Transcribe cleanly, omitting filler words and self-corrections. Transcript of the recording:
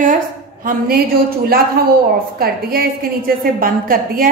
हमने जो चूल्हा था वो ऑफ कर दिया, इसके नीचे से बंद कर दिया।